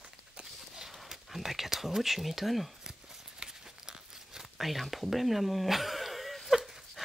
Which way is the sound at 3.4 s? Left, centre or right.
Right.